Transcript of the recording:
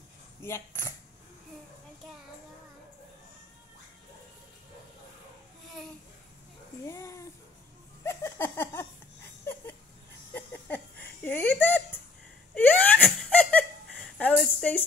Yuck. Okay, other one. Yeah. You eat it? Yeah. How it tastes?